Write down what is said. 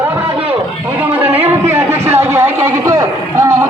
ಸರಬರಾಜು ನಿಗಮದ ನೇಮಕಿ ಅಧ್ಯಕ್ಷರಾಗಿ ಆಯ್ಕೆಯಾಗಿದ್ದು ನಮ್ಮ.